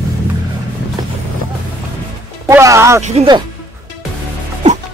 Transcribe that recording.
와, 죽인다.